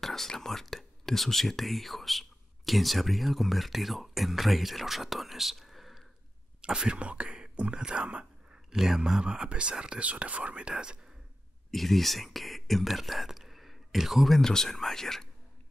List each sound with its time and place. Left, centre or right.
0.0 s whispering: centre
0.3 s speech: centre
6.6 s speech: centre
8.7 s speech: centre
11.7 s speech: centre